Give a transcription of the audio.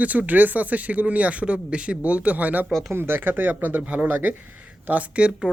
কিছু ড্রেস আছে সেগুলো নিয়ে আসলে বেশি বলতে হয় না, প্রথম দেখাতেই আপনাদের ভালো লাগে। তো আজকের।